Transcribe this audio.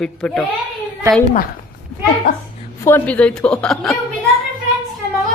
ಬಿಟ್ಬಿಟ್ಟು time phone ಬಿದ್ದೋಯ್ತು. ನೀವು ಬಿದ್ದಾದ್ರೆ friends, ನಮ್ಮ.